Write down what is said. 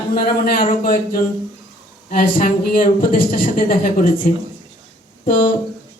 ওনারা মনে হয় আরো কয়েকজন উপদেষ্টার সাথে দেখা করেছে। তো।